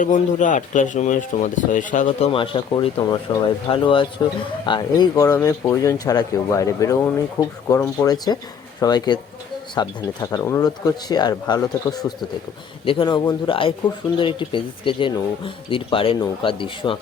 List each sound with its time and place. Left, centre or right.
0.0 s speech: left
2.0 s speech: left